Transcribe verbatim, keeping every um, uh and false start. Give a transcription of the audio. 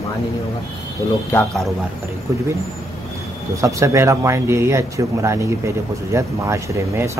ही नहीं होगा तो लोग क्या कारोबार करें, कुछ भी नहीं। तो सबसे पहला पॉइंट यही है, अच्छी हुक्मरानी की पहली खुसूसियत माशरे में।